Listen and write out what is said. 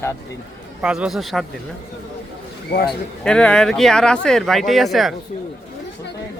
7 দিন। 5 বছর 7 দিন না? এর কি আর আছে? এর ভাইটাই আছে আর?